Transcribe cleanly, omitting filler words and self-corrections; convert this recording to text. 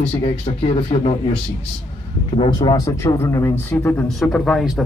Please take extra care if you're not in your seats. Can we also ask that children remain seated and supervised.